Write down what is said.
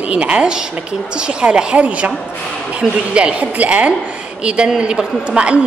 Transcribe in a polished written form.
الانعاش ما كاين حتى شي حاله حرجه الحمد لله لحد الآن. إذا اللي بغيت نطمئن.